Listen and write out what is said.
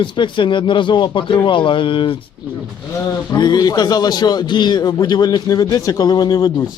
Інспекція неодноразово покривала і казала, що дії будівельних не ведеться, коли вони ведуться.